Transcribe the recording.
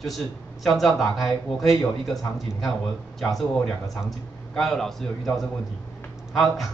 就是像这样打开，我可以有一个场景。你看我假设我有两个场景，刚刚有老师有遇到这个问题，他。